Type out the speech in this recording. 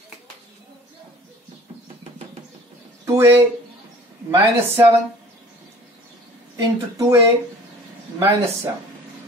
2a minus 7 into 2a minus 7.